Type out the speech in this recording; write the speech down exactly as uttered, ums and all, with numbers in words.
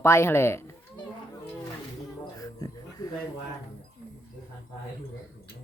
ไปหั่นแหละ